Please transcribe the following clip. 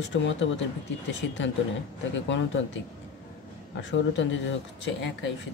মতামতের ভিত্তিতে সিদ্ধান্ত নেয়, তাকে গণতান্ত্রিক। আর স্বৈরতান্ত্রিক হচ্ছে একাই।